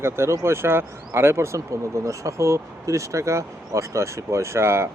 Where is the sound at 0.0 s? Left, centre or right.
Right.